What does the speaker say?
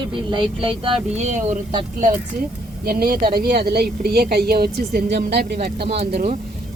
இப்படி லைட் லைட்டாக அப்படியே ஒரு தட்டில் வச்சு எண்ணெயை தடவி அதில் இப்படியே கையை வச்சு செஞ்சோம்னா இப்படி வட்டமாக வந்துடும்.